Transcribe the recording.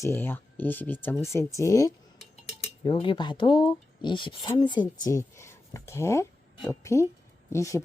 22.5cm. 여기 봐도 23cm. 이렇게 높이 20.